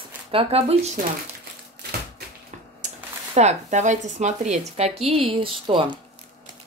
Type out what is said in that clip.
Как обычно. Так, давайте смотреть, какие и что.